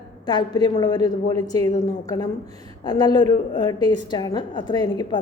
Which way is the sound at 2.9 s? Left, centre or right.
Centre.